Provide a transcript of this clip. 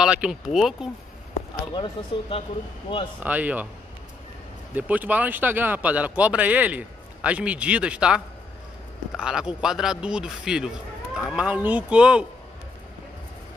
Falar aqui um pouco. Agora é só soltar quando posso. Aí, ó. Depois tu vai lá no Instagram, rapaziada. Cobra ele as medidas, tá? Caraca, o quadradudo, filho. Tá maluco?